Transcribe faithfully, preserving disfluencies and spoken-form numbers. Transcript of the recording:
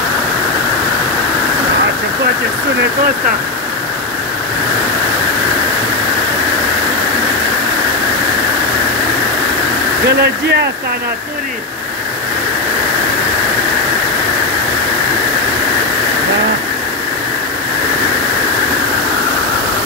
A, ce face sunetul ăsta! Gălăgia asta a naturii! Da.